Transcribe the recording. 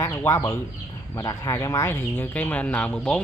Nó quá bự mà đặt hai cái máy thì như cái N14.